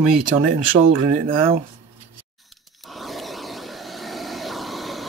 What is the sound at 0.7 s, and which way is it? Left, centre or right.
Speech, right.